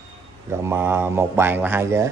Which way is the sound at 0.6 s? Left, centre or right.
Centre.